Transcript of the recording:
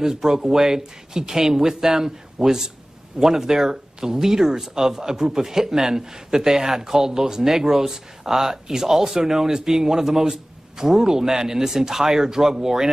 Broke away. He came with them, was one of the leaders of a group of hitmen that they had called Los Negros. He's also known as being one of the most brutal men in this entire drug war.